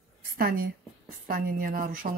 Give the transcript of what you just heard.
W stanie nienaruszonym.